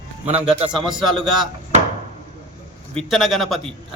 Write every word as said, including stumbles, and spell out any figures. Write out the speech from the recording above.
మనం గత సంవత్సరాలుగా విత్తన గణపతి.